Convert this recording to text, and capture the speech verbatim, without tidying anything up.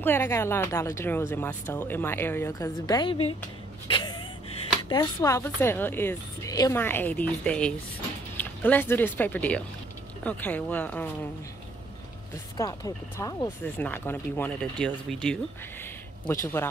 Glad I got a lot of Dollar Generals in my store, in my area, because baby, that Suavitel is M I A these days. But let's do this paper deal. Okay, well, um, the Scott paper towels is not gonna be one of the deals we do, which is what I